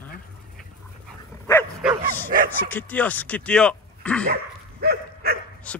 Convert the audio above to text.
스키 뛰어, 스키 뛰어.